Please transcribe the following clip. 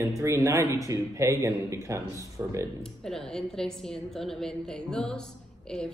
In 392, pagan becomes forbidden. Pero en 392